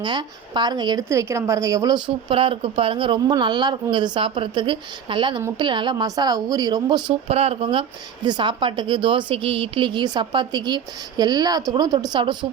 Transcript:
பாருங்கள், எடுத்து வைக்கிறேன் பாருங்கள், எவ்வளோ சூப்பராக இருக்குது பாருங்கள். ரொம்ப நல்லா இருக்குங்க இது சாப்பிட்றதுக்கு. நல்லா அந்த முட்டையில் நல்லா மசாலா ஊறி ரொம்ப சூப்பராக இருக்குங்க. இது சாப்பாட்டுக்கு, தோசைக்கு, இட்லிக்கு, சப்பாத்திக்கு எல்லாத்துக்கூடும் தொட்டு சாப்பிட.